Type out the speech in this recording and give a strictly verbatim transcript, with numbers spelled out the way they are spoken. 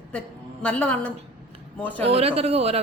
തെ- നല്ലതാണ്, മോശമാണ്. ഓരോരുത്തർക്കും ഓരോ.